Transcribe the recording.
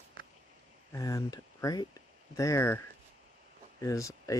And right there is a